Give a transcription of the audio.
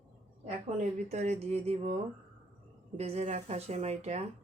এখন এর ভিতরে দিয়ে দিব ভেজে রাখা সেমাইটা।